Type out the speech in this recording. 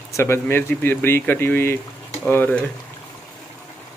सब्ज़ मिर्च बारीक कटी हुई और।